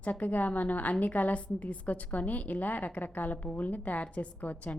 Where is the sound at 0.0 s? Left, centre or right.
Left.